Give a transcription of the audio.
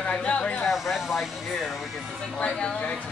I can bring that red bike here, we can. Like bright yellow.